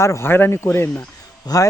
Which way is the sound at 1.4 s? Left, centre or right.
Left.